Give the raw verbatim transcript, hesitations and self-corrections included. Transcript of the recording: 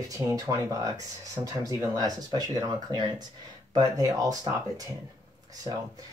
fifteen, twenty bucks, sometimes even less, especially if they're on clearance, but they all stop at ten. So.